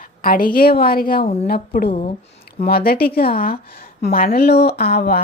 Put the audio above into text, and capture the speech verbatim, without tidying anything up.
అడిగేవారిగా ఉన్నప్పుడు మొదటిగా మనలో ఆ.